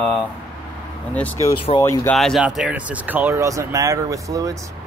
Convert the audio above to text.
And this goes for all you guys out there that says color doesn't matter with fluids.